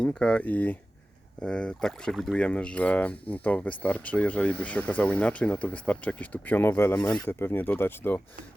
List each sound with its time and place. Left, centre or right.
0.0 s speech: centre; by 6.9 s left
6.9 s speech: centre
7.3 s speech: left